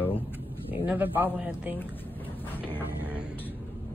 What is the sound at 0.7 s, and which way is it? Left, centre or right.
Speech, centre.